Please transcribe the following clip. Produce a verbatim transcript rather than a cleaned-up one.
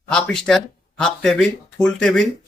Half stand, half table, full table.